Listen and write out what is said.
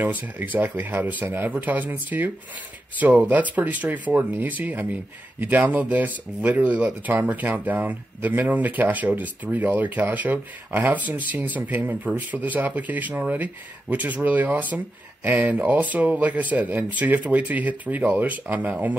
Knows exactly how to send advertisements to you. So that's pretty straightforward and easy. I mean, you download this, literally let the timer count down. The minimum to cash out is $3 cash out. I have seen some payment proofs for this application already, which is really awesome. And also, like I said, and so you have to wait till you hit $3. I'm at almost